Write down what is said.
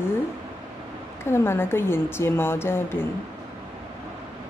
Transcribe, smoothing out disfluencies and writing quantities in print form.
看到吗？那个眼睫毛在那边。